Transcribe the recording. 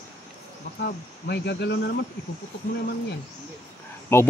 Baka may gagalaw na naman, ipuputok mo naman yan.